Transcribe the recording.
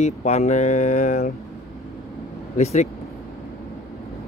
Panel listrik.